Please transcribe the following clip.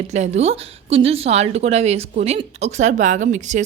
లేదు. కొంచెం సాల్ట్ కూడా వేసుకుని ఒకసారి బాగా మిక్స్.